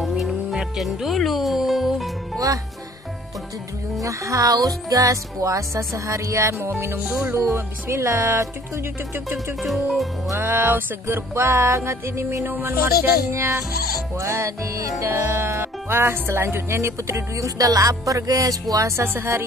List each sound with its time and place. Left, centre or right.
0.3 s music: centre
2.3 s music: right
4.0 s speech: right
7.3 s music: right
9.1 s speech: right
9.6 s speech: centre
10.3 s music: right
12.5 s speech: right
13.3 s music: right
14.1 s speech: right
15.4 s music: right
17.6 s music: right